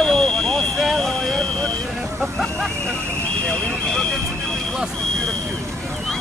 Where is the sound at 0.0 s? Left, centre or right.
Centre.